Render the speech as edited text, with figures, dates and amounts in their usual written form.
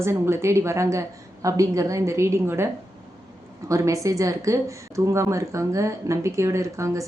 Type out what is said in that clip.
உங்களை தேடி வராங்க அப்படிங்கிறது தான் இந்த ரீடிங்கோட ஒரு மெசேஜாக இருக்குது. தூங்காமல் இருக்காங்க, நம்பிக்கையோடு இருக்காங்க.